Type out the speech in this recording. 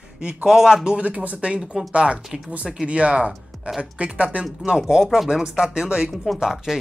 E qual a dúvida que você tem do Kontakt? O que que você queria... O que que tá tendo... Não, qual o problema que você está tendo aí com o Kontakt? É